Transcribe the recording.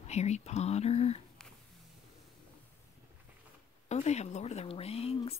Harry Potter. Oh, they have Lord of the Rings.